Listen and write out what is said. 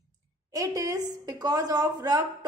It is because of rug.